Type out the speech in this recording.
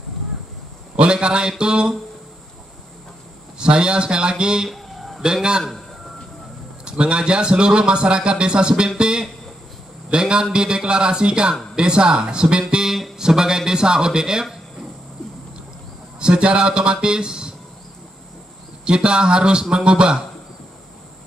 Oleh karena itu, saya sekali lagi dengan mengajak seluruh masyarakat Desa Sebente dengan dideklarasikan Desa Sebente sebagai desa ODF, secara otomatis kita harus mengubah.